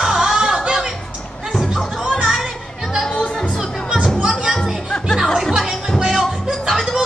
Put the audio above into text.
对，咱是偷偷来的，应该无啥事，表我是我尔济，你若予伊发现的话哦，你十个都无。